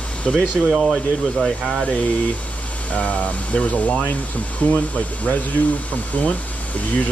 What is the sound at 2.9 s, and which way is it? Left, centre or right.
Speech, left.